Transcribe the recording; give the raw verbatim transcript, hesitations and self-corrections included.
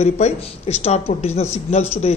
Pi, it start producing the signals to the.